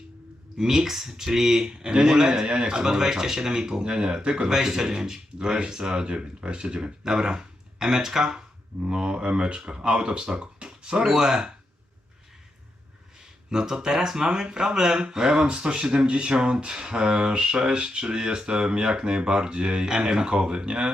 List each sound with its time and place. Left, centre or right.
0.6 s speech: centre
4.4 s speech: centre; by 6.9 s right
7.0 s speech: right
10.4 s a sound: right
11.0 s speech: centre
13.5 s speech: right
14.4 s speech: right
19.9 s speech: right